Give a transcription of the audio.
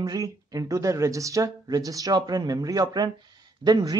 Into the register, register operand, memory operand, then